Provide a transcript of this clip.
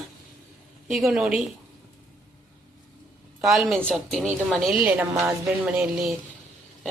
ಈಗ ನೋಡಿ, ಕಾಳು ಮೆಣಸು ಹಾಕ್ತೀನಿ. ಇದು ಮನೆಯಲ್ಲೇ, ನಮ್ಮ ಹಸ್ಬೆಂಡ್ ಮನೆಯಲ್ಲಿ.